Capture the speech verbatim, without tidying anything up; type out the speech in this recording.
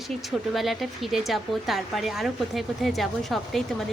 সেই ছোটোবেলাটা ফিরে যাব, তারপরে আরও কোথায় কোথায় যাব সবটাই তোমাদের।